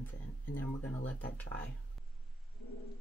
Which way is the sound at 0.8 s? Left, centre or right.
Left.